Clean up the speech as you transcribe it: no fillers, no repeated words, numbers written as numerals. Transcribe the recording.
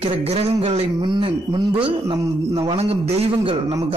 கிரகங்களை முன்பு நம் வணங்கும் தெய்வங்கள் நமக்கு.